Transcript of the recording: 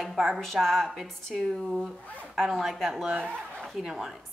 barbershop, it's too, I don't like that look. He didn't want it.